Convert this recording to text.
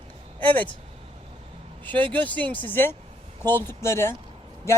Evet. Şöyle göstereyim size koltukları.